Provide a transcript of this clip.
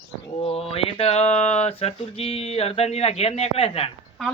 ઓ, એ તો સતુરજી અર્ધનજીના ઘેર નીકળે છે.